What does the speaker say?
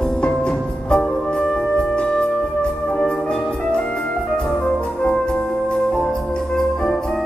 (no speech)